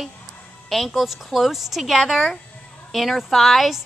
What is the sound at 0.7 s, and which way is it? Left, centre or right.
A woman's voice, centre.